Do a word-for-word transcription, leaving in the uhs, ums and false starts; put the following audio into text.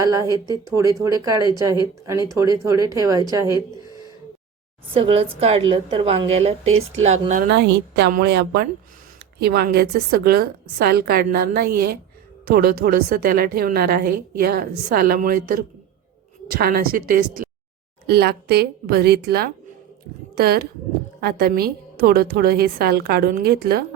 आहेत ते थोडे थोडे काढायचे आहेत आणि थोडे थोडे ठेवायचे आहेत. सगळंच काढलं तर वांग्याला टेस्ट लागणार नाही, त्यामुळे आपण ही वांग्याचं सगळं साल काढणार नाही आहे, थोडं थोडंसं त्याला ठेवणार आहे. या सालामुळे तर छान अशी टेस्ट लागते भरीतला. तर आता मी थोडं थोडं हे साल काढून घेतलं.